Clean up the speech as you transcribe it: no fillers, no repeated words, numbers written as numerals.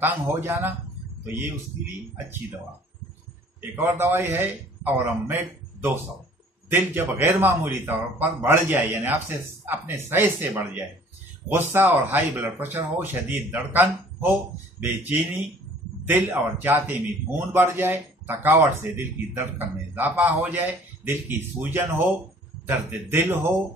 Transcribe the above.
तंग हो जाना, तो ये उसके लिए अच्छी दवा। एक और दवाई है औरम मेट 200। दिल जब गैर मामूली तौर पर बढ़ जाए, यानी आपसे अपने साइज से बढ़ जाए, गुस्सा और high blood pressure हो, शदीद धड़कन हो, बेचैनी, दिल और छाती में खून बढ़ जाए, थकावट से दिल की धड़कन में इजाफा हो जाए, दिल की सूजन हो, दर्द दिल हो।